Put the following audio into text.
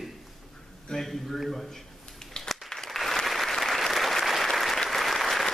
Thank you very much.